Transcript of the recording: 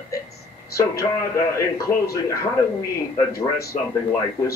This. So, Todd, in closing, how do we address something like this?